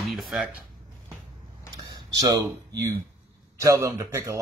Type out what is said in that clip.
Neat effect. So you tell them to pick a